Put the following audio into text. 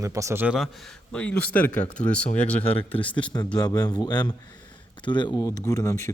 Pasażera. No i lusterka, które są jakże charakterystyczne dla BMW M, które od góry nam się